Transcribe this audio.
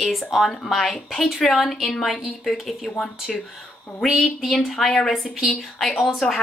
Is on my Patreon in my ebook if you want to read the entire recipe. I also have